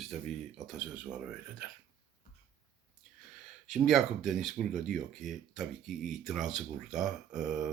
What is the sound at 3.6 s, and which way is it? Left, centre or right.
Speech, centre.